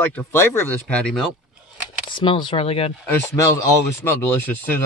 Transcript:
Like the flavor of this patty melt. Smells really good. It smells, all of it smells delicious. As soon as